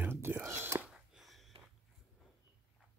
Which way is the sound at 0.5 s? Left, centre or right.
Right.